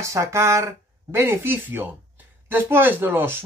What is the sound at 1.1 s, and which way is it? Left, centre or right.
Speech, right.